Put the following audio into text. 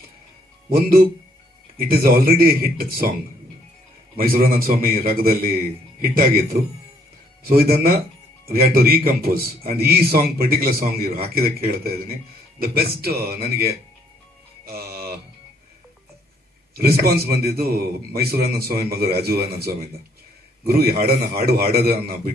ಒಂದು, it is already hit song. Mysuru Ananda Swami ರಾಗದಲ್ಲಿ hit ಆಗಿತ್ತು. ಸೊ ಇದನ್ನ we have to recompose, and ಈ song, particular song ಇವ್ರು ಹಾಕಿದಕ್ಕೆ ಹೇಳ್ತಾ ಇದ್ದೀನಿ. The best ನನಗೆ ರೆಸ್ಪಾನ್ಸ್ ಬಂದಿದ್ದು ಮೈಸೂರು ಆನಂದ ಸ್ವಾಮಿ ಮಗ ರಾಜು ಆನಂದ ಸ್ವಾಮಿಯಿಂದ. ಗುರು, ಈ ಹಾಡನ್ನು ಹಾಡೋದನ್ನ ಬಿಟ್ಟು.